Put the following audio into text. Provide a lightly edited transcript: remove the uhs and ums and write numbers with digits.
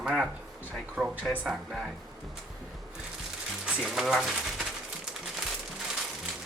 มารถใช้ครกใช้สากได้ เสียงมันลั่น